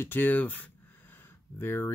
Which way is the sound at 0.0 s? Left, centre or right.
Left.